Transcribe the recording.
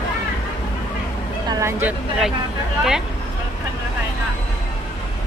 Kita lanjut lagi. Oke.